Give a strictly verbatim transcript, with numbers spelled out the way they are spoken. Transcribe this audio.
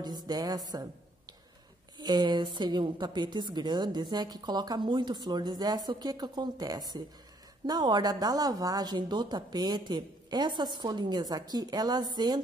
Dessa, é, seriam tapetes grandes, né, que coloca muito flores dessa, o que que acontece? Na hora da lavagem do tapete, essas folhinhas aqui, elas entram.